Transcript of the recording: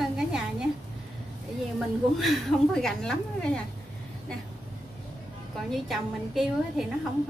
Ơn cả nhà nha, tại vì mình cũng không có gành lắm cả nhà nè. Còn như chồng mình kêu thì nó không.